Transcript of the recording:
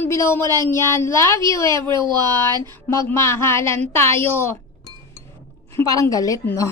Below mo lang yan. Love you, everyone. Magmahalan tayo. Parang galit, no?